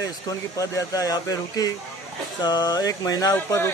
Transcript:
ISKCON की पद यात्रा यहाँ पे रुकी, तो एक महीना ऊपर।